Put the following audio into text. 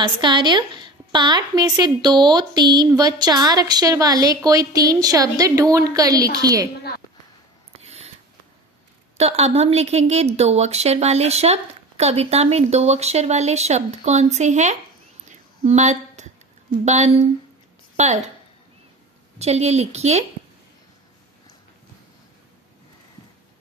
कार्य, पाठ में से 2, 3 व 4 अक्षर वाले कोई 3 शब्द ढूंढ कर लिखिए। तो अब हम लिखेंगे 2 अक्षर वाले शब्द। कविता में 2 अक्षर वाले शब्द कौन से हैं? मत, बन, पर। चलिए लिखिए।